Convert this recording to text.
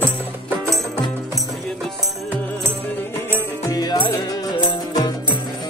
Ay amsebrid i d-iɛeddan,